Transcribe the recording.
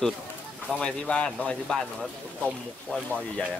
ต้องไปที่บ้านต้องไปที่บ้านแล้วต้มก้อนหม้อใหญ่ๆอะ